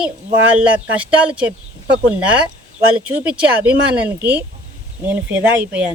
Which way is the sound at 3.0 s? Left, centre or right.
Centre.